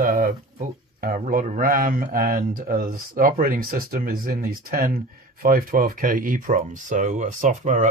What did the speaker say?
A lot of RAM, and the operating system is in these 10 512K EEPROMs, so software